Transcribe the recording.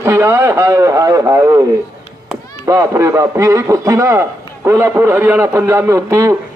हाय हाय हाय हाय, बाप रे बाप, यही कुश्ती ना कोल्हापुर हरियाणा पंजाब में होती।